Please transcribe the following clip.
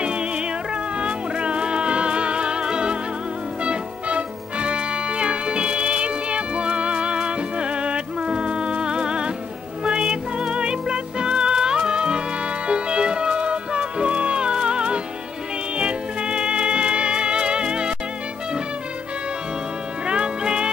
ร้างรา ยังดีเสียกว่าเกิดมาไม่เคยประสานไม่รู้คำว่าเปลี่ยนแปลง รักแล้